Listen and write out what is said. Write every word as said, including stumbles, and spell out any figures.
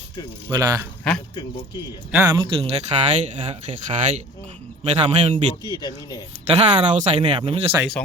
กึ่ง เวลาฮะ กึ่งโบกี้อ่ะ อ่ามันกึ่งคล้ายๆอ่ะฮะคล้ายๆ ไม่ทำให้มันบิด โบกี้แต่มีแหนบ แต่ถ้าเราใส่แหนบเนี่ยมันจะใส่สอง